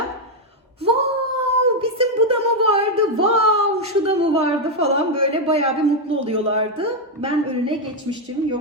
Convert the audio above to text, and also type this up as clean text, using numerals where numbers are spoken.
Wow, bizim bu da mı vardı? Wow, şu da mı vardı falan, böyle bayağı bir mutlu oluyorlardı. Ben önüne geçmiştim. Yok.